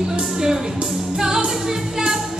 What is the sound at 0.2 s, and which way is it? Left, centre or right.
Music, centre.